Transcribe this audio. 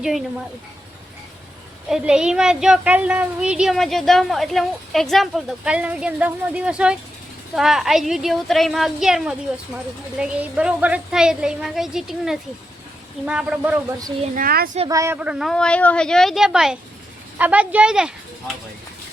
જોઈને મારું. એટલે એમાં જો કાલના વિડીયોમાં જો 10મો, એટલે હું એક્ઝામ્પલ દઉં, કાલના વિડીયોમાં 10મો દિવસ હોય તો આ આજ વિડીયો ઉતરાય એમાં 11મો દિવસ મારું, એટલે કે એ બરોબર જ થાય. એટલે એમાં કંઈ ચીટિંગ નથી, એમાં આપણે બરોબર છે. અને આ છે ભાઈ આપણો નવો આવ્યો છે, જોઈ દે ભાઈ, આ બાજુ જોઈ દે. હા ભાઈ.